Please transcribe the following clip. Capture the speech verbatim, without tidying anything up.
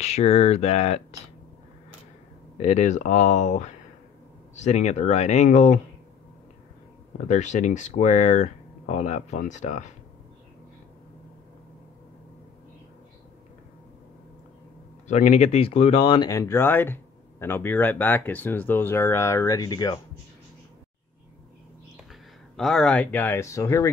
Sure that it is all sitting at the right angle, they're sitting square, all that fun stuff. So I'm gonna get these glued on and dried, and I'll be right back as soon as those are uh, ready to go. All right guys, so here we